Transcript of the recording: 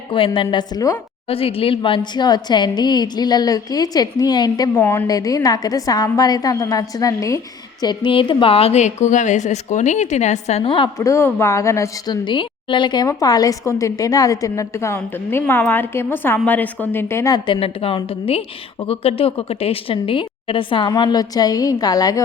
ఎక్కువైందండి అసలు. రోజు ఇడ్లీలు మంచిగా వచ్చాయండి. ఇడ్లీలలోకి చట్నీ అంటే బాగుండేది. నాకైతే సాంబార్ అయితే అంత నచ్చదండి. చట్నీ అయితే బాగా ఎక్కువగా వేసేసుకొని తినేస్తాను, అప్పుడు బాగా నచ్చుతుంది. పిల్లలకేమో పాలు వేసుకొని తింటేనే అది తిన్నట్టుగా ఉంటుంది. మా వారికేమో సాంబార్ వేసుకొని తింటేనే అది తిన్నట్టుగా ఉంటుంది. ఒక్కొక్కరిది ఒక్కొక్క టేస్ట్ అండి. ఇక్కడ సామాన్లు వచ్చాయి, ఇంకా అలాగే.